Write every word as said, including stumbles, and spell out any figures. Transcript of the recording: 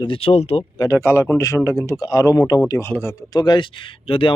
যদি চলতো গাড়িটার কালার কন্ডিশনটা কিন্তু আরও মোটামুটি ভালো থাকতো। তো গাইস, যদি।